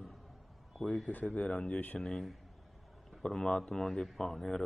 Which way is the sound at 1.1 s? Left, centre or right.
Left.